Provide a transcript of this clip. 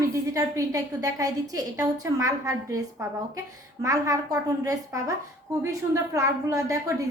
আমি ডিজিটাল প্রিন্টটা একটু দেখাই দিচ্ছি। এটা হচ্ছে মালহার ড্রেস পাবা, ওকে, মালহার কটন ড্রেস পাবা। খুবই সুন্দর ফ্লাওয়ারগুলো দেখো।